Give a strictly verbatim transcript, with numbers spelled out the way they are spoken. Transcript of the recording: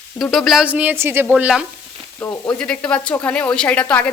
দুটো ব্লাউজ নিয়েছি যে বললাম, তো ওই যে দেখতে পাচ্ছ ওখানে ওই শাড়িটা তো আগে।